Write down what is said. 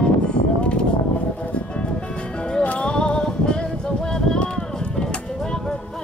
Through all kinds of weather, through every.